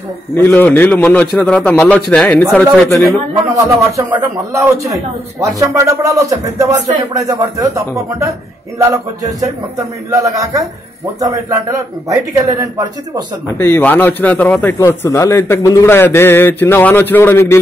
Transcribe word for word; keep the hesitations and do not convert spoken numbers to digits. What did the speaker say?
నీళ్ళు నీళ్లు మొన్న వచ్చిన తర్వాత మళ్ళీ వచ్చినాయా? ఎన్నిసార్లు వచ్చినాయి ఇట్లా నీళ్లు? మొన్న మళ్ళా వర్షం పడ్డా మళ్ళా వచ్చినాయి. వర్షం పడ్డప్పుడు అలా వస్తాయి. పెద్ద వర్షం ఎప్పుడైతే పడుతుందో తప్పకుండా ఇళ్ళకి వచ్చేస్తాయి. మొత్తం ఇళ్ళ కాక మొత్తం ఎట్లా అంటే బయటికి వెళ్ళలేని పరిస్థితి వస్తుంది. అంటే ఈ వాన వచ్చిన తర్వాత ఇట్లా వస్తుందా, లేదా ఇంతకు ముందు కూడా అదే చిన్న వాన వచ్చినా కూడా మీకు నీళ్ళు?